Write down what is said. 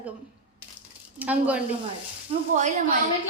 అంగోండి. నువ్వు పోయిలే.